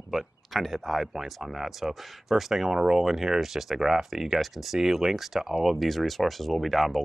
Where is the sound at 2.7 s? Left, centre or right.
Centre.